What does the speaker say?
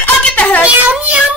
I'll get the heck. Meow, meow.